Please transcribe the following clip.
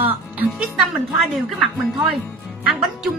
X5 mình thoa đều cái mặt mình thôi. Ăn bánh chung.